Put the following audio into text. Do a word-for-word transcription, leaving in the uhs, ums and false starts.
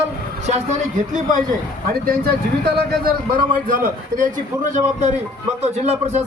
शासनाने घेतली पाहिजे आणि त्यांच्या जीविताला काय जर बरं वाईट झालं तर याची पूर्ण जबाबदारी मग तो जिल्हा प्रशासन.